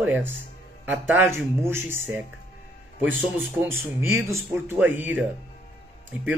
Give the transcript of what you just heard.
Floresce, à tarde murcha e seca, pois somos consumidos por tua ira e